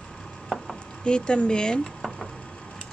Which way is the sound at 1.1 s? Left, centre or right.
Left.